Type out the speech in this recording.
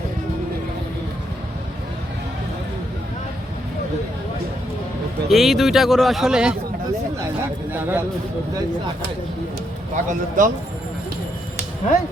এই দুইটা গরু আসলে পাগলের দল।